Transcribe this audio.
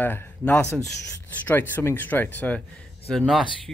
Nice and straight, swimming straight. So it's a nice